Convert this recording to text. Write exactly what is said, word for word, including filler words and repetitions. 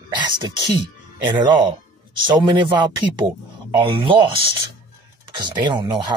That's the key in it all. So many of our people are lost because they don't know how.